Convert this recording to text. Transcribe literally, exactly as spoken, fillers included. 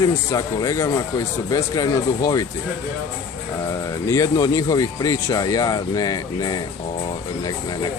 Sa kolegama koji su beskrajno duhoviti. E, nijednu od njihovih priča ja ne, ne, o, ne, ne, ne.